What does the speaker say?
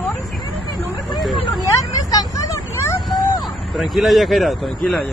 Espérame, no me pueden jalonear, me están jaloneando. Tranquila, Yajaira, tranquila.